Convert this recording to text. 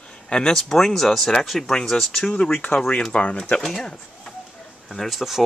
And this brings us, it actually brings us to the recovery environment that we have. And there's the full.